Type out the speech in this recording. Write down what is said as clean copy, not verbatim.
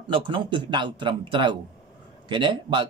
នៅក្នុងទិសដៅត្រឹមត្រូវ ឃើញទេ? បើ